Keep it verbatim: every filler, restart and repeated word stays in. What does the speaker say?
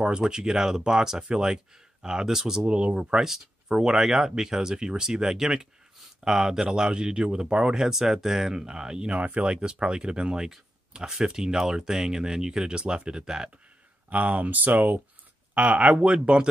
Far as what you get out of the box, I feel like uh, this was a little overpriced for what I got, because if you receive that gimmick uh, that allows you to do it with a borrowed headset, then, uh, you know, I feel like this probably could have been like a fifteen dollar thing, and then you could have just left it at that. Um, so uh, I would bump